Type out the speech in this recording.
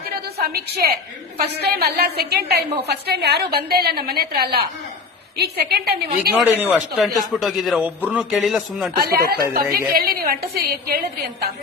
ಇರೋದು ಸಮೀಕ್ಷೆ first time ಅಲ್ಲ, second time. First time ಯಾರು ಬಂದೇ ಇಲ್ಲ ನಮ್ಮ ಮನೆ ಹತ್ರ ಅಲ್ಲ. ಈಗ ಸೆಕೆಂಡ್ ಟೈಮ್ ನೀವು ಈಗ ನೋಡಿ, ನೀವು ಅಷ್ಟು ಅಂಟಿಸ್ಬಿಟ್ಟು ಹೋಗಿದ್ದೀರಾ, ಒಬ್ರು ಕೇಳಿಲ್ಲ, ಸುಮ್ನೆ ಅಂಟಿಸ್ಬಿಟ್ಟು ಹೋಗ್ತಾ ಇದೀರಾ ಹೇಗೆ? ಕೇಳಿ ನೀವು ಅಂಟಿಸಿ ಕೇಳಿದ್ರಿ ಅಂತ.